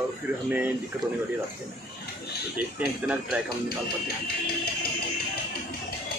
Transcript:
और फिर हमें दिक्कत होने वाली है रास्ते में। तो देखते हैं कितना ट्रैक हम निकाल पाते हैं।